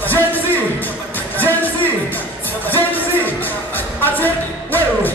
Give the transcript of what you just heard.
Gen Z, Gen Z, Gen Z. Ate wewe.